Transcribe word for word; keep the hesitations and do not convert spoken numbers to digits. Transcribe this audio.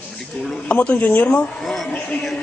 Amo tong junior mo? Oo, amo tong junior.